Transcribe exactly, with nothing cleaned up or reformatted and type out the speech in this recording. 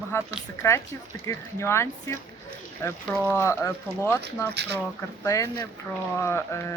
Багато секретів, таких нюансів е, про е, полотна, про картини, про е,